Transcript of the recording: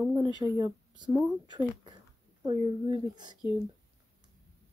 I'm going to show you a small trick for your Rubik's Cube.